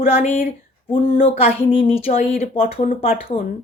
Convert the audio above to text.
পুরাণের পুণ্য কাহিনী নিচয়ের পঠন পাঠন।